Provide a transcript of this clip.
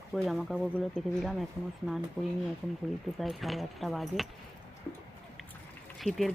করে জামা কাপড়গুলো কেচে দিলাম। এখনও স্নান করিনি, এখন ঘড়িতে প্রায় 8:30 বাজে। শীতের।